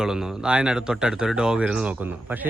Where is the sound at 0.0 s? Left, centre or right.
Centre.